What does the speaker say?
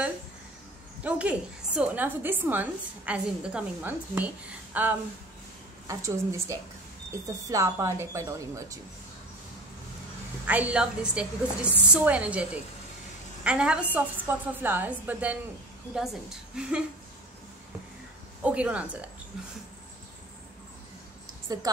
Okay, so now for this month, as in the coming month, May, I've chosen this deck. It's the Flower Power deck by Doreen Virtue. I love this deck because it is so energetic. And I have a soft spot for flowers, but then who doesn't? Okay, don't answer that. It's the